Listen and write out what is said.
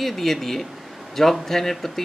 দিয়ে দিয়ে জপ ধ্যানের প্রতি।